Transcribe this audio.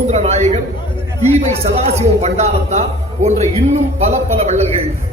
நாயகர், தீவை சதாசிவம் பண்டாரத்தார் போன்ற இன்னும் பல பல வள்ளல்கள்.